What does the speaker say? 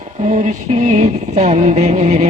মুর্শিদ চান্দের।